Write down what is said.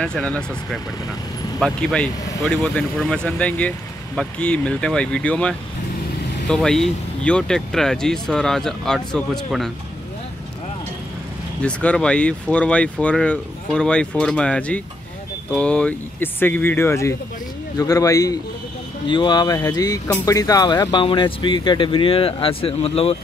Channel subscribe कर देना। बाकी भाई थोड़ी बहुत इन्फॉर्मेशन देंगे, बाकी मिलते हैं भाई वीडियो में। तो भाई यो ट्रैक्टर है जी स्वराज 855, जिसकर भाई 4x4 में है जी। तो इससे की वीडियो है जी जो कर भाई यो आवे है जी, कंपनी तो आवे है 52 HP की कैटेगरी ऐसे मतलब।